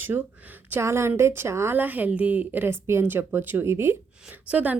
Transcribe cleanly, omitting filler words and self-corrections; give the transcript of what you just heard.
చాలా అంటే చాలా హెల్దీ రెసిపీ అని చెప్పొచ్చు ఇది. సో దాని.